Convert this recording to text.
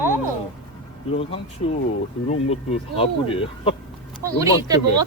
이런 상추 이런 것도 4불이에요. 어, 우리 이때 요만큼에. 먹었.